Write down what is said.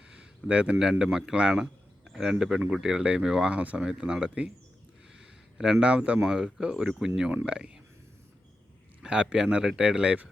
അദ്ദേഹത്തിന് രണ്ട് മക്കളാണ്. രണ്ട് പെൺകുട്ടികളുടെയും വിവാഹം സമയത്ത് നടത്തി. രണ്ടാമത്തെ മകൾക്ക് ഒരു കുഞ്ഞുമുണ്ടായി. ഹാപ്പിയാണ്, റിട്ടയർഡ് ലൈഫ്.